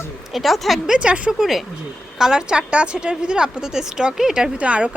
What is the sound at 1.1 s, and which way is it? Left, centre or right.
Speech, right.